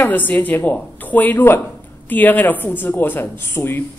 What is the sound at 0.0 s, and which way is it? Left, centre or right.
Speech, left.